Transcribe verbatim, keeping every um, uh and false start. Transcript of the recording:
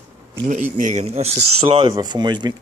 He's gonna eat me again. That's the saliva from where he's been.